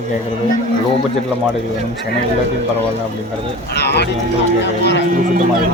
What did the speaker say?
கேட்குறது. லோ பட்ஜெட்டில் மாடுகள் வேணும், செனை இல்லாட்டியும் பரவாயில்ல அப்படிங்கிறது ஒரு சில நண்பர்கள் கேட்குறீங்க. சுழி சுத்தமாக.